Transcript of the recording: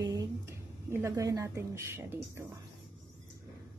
Ilagay natin siya dito.